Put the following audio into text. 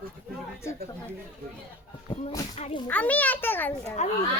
আমি একটা গান গাইবো।